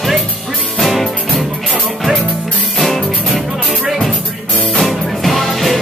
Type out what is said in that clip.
Break free. I'm gonna break free. Gonna break free.